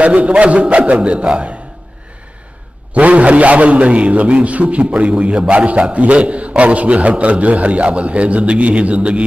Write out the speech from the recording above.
जाने के बाद जिंदा कर देता है। कोई हरियावल नहीं, जमीन सूखी पड़ी हुई है, बारिश आती है और उसमें हर तरफ जो है हरियावल है, जिंदगी ही जिंदगी।